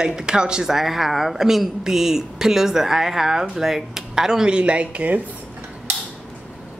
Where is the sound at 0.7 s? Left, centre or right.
Centre.